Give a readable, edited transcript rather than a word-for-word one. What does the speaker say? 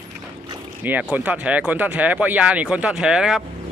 เนี่ยคนทอดแหคนทอดแหป้อยานี่คนทอดแหนะครับ